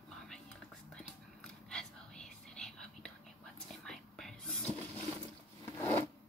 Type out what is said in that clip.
Alright, you look stunning. As always, today I'll be doing a what's in my purse.